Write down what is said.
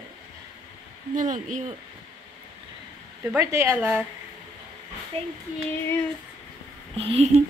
Nalong iyo. Happy birthday, Ella. Thank you.